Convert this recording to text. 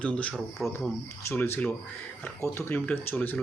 পর্যন্ত সর্বপ্রথম চলেছিল আর কত কিলোমিটার চলেছিল।